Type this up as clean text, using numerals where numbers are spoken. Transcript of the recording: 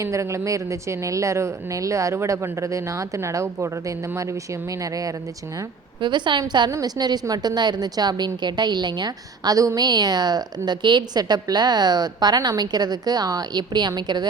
இயந்திரங்களுமே இருந்துச்சு. நெல் அறுவடை பண்ணுறது, நாற்று நடவு போடுறது, இந்த மாதிரி விஷயமே நிறையா இருந்துச்சுங்க. விவசாயம் சார்ந்த மிஷினரிஸ் மட்டும்தான் இருந்துச்சா அப்படின்னு கேட்டால் இல்லைங்க. அதுவுமே இந்த கேட் செட்டப்பில் பரண் அமைக்கிறதுக்கு எப்படி அமைக்கிறது.